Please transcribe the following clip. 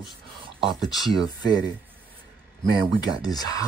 Arthur Chiaffetti. Man, we got this